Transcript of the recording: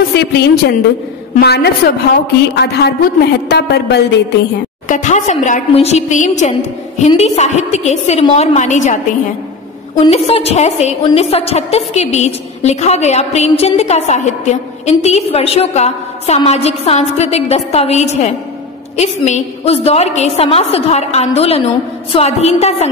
से प्रेमचंद मानव स्वभाव की आधारभूत महत्ता पर बल देते हैं। कथा सम्राट मुंशी प्रेमचंद हिंदी साहित्य के सिरमौर माने जाते हैं। 1906 से 1936 के बीच लिखा गया प्रेमचंद का साहित्य इन 30 वर्षों का सामाजिक सांस्कृतिक दस्तावेज है। इसमें उस दौर के समाज सुधार आंदोलनों, स्वाधीनता।